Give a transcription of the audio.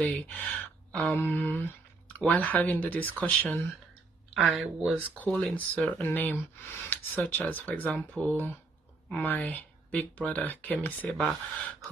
While having the discussion, I was calling certain name, such as, for example, my big brother Kemi Seba.